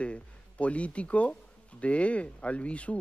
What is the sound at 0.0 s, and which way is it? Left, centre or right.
Speech, left.